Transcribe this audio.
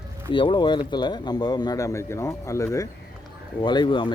எவ்வளோ உயரத்தில் நம்ம மேடை அமைக்கணும் அல்லது வளைவு.